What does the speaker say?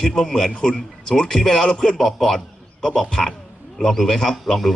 คิดว่าเหมือนคุณ สมมติคิดไปแล้วแล้วเพื่อนบอกก่อน ก็บอกผ่าน ลองดูไหมครับ ลองดู